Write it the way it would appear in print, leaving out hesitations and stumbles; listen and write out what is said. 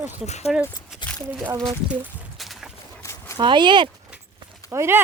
Arkadaşlar şöyle bir abartıyor. Hayır. Hayır.